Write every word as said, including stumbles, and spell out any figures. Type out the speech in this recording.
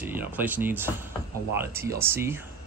You know, place needs a lot of T L C.